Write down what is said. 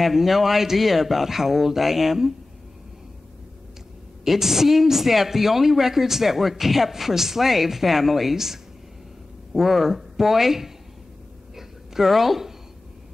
Have no idea about how old I am. It seems that the only records that were kept for slave families were boy, girl,